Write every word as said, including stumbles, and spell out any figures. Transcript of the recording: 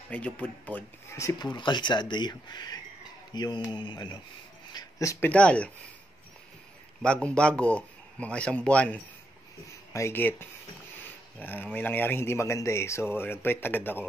Medyo pudpod kasi puro kalsada yung yung ano. Tapos pedal. Bagong-bago, mga isang buwan mahigit. Uh, may nangyaring hindi maganda eh. So nagpalit agad ako.